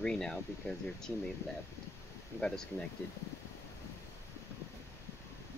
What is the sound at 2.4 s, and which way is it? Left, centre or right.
Speech, centre.